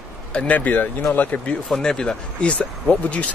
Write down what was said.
A nebula, you know, like a beautiful nebula. What would you say?